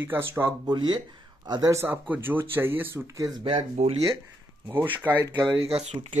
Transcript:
का स्टॉक बोलिए, अदर्स आपको जो चाहिए सूटकेस बैग बोलिए, घोष काइट गैलरी का सूटकेस।